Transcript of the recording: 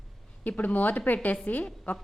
ఇప్పుడు మూత పెట్టేసి ఒక